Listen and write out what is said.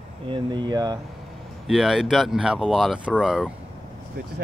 In the Yeah, it doesn't have a lot of throw.